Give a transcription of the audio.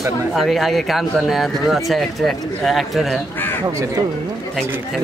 आगे आगे काम करना है, दोनों अच्छा एक्टर है। Thank you.